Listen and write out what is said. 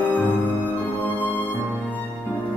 (no speech)